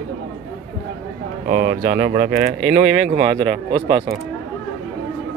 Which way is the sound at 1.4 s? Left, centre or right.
Right.